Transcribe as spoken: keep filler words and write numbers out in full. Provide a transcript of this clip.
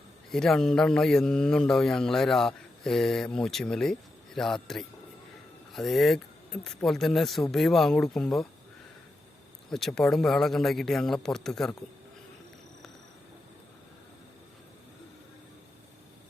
ഈ രണ്ടെണ്ണം എന്നുണ്ടാവും ഞങ്ങളെ രാ മൂച്ചിമ്മൽ രാത്രി. അതേപോലെ തന്നെ സുബൈ വാങ്ങി കൊടുക്കുമ്പോൾ ഒച്ചപ്പാടും ബഹളമൊക്കെ ഉണ്ടാക്കിയിട്ട് ഞങ്ങളെ പുറത്തേക്ക് ഇറക്കും.